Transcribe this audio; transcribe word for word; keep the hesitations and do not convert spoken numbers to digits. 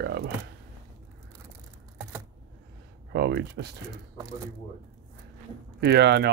Grab. Probably just. Somebody would. Yeah, no.